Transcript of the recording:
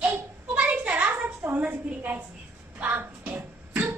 ここまで来たらさっきと同じ繰り返しです。 One and two。